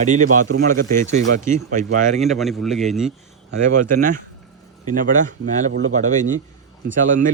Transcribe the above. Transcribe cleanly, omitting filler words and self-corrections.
അടിയിൽ ബാത്റൂമുകളൊക്കെ തേച്ച് ഒഴിവാക്കി, പൈപ്പ് വയറിങ്ങിന്റെ പണി ഫുള്ള് കഴിഞ്ഞ്. അതേപോലെ തന്നെ പിന്നെ ഇവിടെ മേലെ ഫുള്ള് പടവ് കഴിഞ്ഞ്. ഇൻഷാല്ലാ ഇന്ന്.